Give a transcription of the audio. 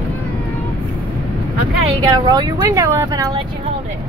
Okay, you got to roll your window up and I'll let you hold it.